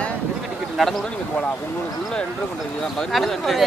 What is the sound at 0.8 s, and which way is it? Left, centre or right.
Speech, centre.